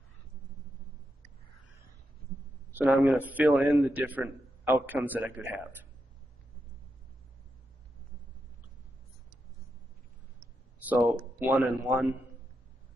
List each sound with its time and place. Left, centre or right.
2.7 s a man's voice: centre
10.8 s a man's voice: centre